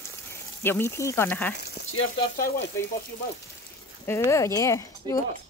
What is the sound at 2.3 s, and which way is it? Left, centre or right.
Frying, left.